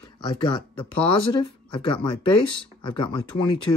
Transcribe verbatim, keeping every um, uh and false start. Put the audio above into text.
I've got the positive, I've got my base, I've got my twenty-two.